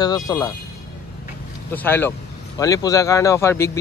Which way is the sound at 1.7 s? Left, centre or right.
Centre.